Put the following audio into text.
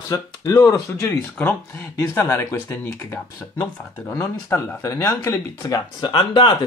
Loro suggeriscono di installare queste NikGapps. Non fatelo, non installatele, neanche le BitGapps. Andate